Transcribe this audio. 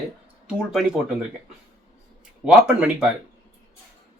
தூள் பண்ணி போட்டு வந்திருக்கேன். ஓப்பன் பண்ணி பாரு.